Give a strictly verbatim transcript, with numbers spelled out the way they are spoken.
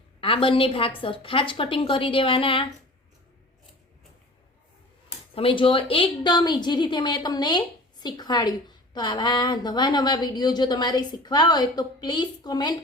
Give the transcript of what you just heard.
આ બંને ભાગ સરખા જ કટિંગ કરી દેવાના. તમે જો, એકદમ ઇઝી રીતે મેં તમને શીખવાડ્યું. તો આવા નવા નવા વિડીયો જો તમારે શીખવા હોય તો પ્લીઝ કોમેન્ટ.